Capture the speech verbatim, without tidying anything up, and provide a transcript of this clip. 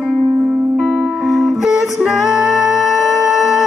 It's